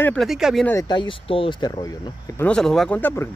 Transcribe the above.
Me platica bien a detalles todo este rollo, ¿no? Que pues no se los voy a contar porque